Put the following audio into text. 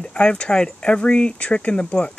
I've tried every trick in the book.